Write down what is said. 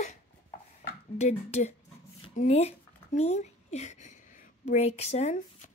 D D N N Braixen.